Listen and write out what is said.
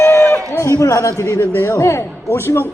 팁을 하나 드리는데요. 네. 오시면.